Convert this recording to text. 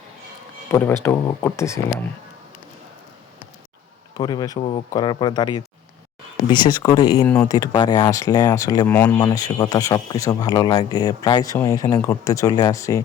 পরিবেশটা উপভোগ করতেছিলাম। পরিবেশ উপভোগ করার পরে দাঁড়িয়ে, বিশেষ করে এই নদীর পাড়ে আসলে আসলে মন মানসিকতা সবকিছু ভালো লাগে। প্রায় সময় এখানে ঘুরতে চলে আসি।